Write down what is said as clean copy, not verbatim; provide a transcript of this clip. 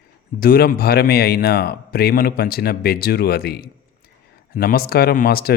దూరం భారమే అయినా ప్రేమను పంచిన బెజ్జూరు అది. నమస్కారం మాస్టర్.